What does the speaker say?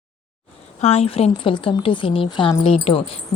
Hi friends, welcome to Cine Family 2.